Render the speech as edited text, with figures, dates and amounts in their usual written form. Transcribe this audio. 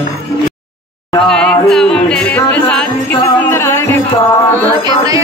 तो गाइस अब हम ले रहे हैं प्रसाद, कितने सुंदर आ रहे देखो।